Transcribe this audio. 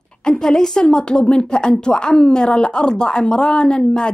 أنت ليس المطلوب منك أن تعمر الأرض عمرانا.